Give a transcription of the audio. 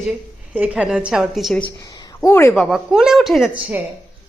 এখানে হচ্ছে আবার পিছিয়ে পিছিয়ে, ওরে বাবা কোলে উঠে যাচ্ছে।